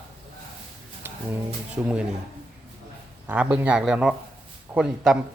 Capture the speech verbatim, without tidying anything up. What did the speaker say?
อืมซุมื้อนี้ หาเบิ่งยากแล้วเนาะคนสิตำ